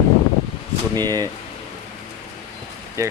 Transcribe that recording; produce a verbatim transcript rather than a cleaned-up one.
ชุดนี้